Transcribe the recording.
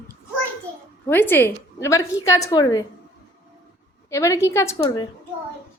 হয়েছে। এবার কি কাজ করবে? এবারে কি কাজ করবে?